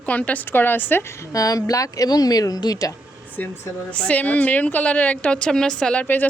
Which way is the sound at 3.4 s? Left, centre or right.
Left.